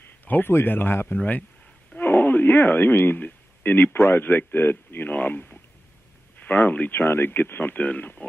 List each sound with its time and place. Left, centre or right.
0.2 s speech: left
7.0 s speech: left